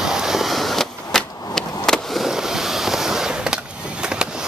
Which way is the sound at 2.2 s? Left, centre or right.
Centre.